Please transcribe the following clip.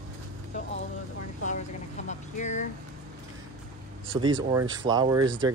So all those orange flowers are gonna come up here. So these orange flowers, they're